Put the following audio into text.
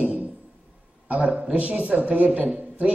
Our rishis have created three